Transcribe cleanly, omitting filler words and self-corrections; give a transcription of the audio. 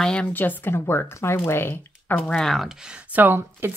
I am just going to work my way around. So it's